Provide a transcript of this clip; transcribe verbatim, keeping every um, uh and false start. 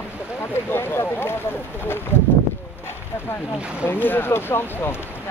Want ik denk dat ik daar wel eens geweest ben. Hier is dat zandstrand.